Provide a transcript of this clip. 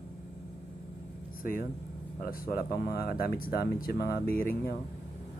So yun, halos wala pang mga damage-damage yung mga bearing niya, oh.